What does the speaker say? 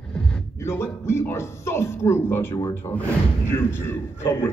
You know what? We are so screwed. Thought you weren't talking. You two, come with.